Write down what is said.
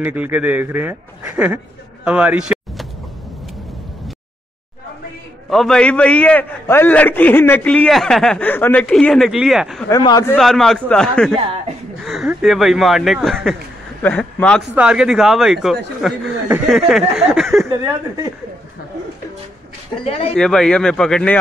निकल के देख रहे हैं हमारी। ओ भाई भाई ये और लड़की नकली है, और नकली है, नकली है। अरे मार्क्स उतार, मार्क्स उतार। ये भाई मारने को मार्क्स उतार के दिखा भाई को। ये भाई हमें पकड़ने।